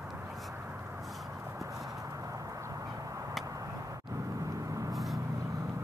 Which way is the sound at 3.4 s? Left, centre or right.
Right.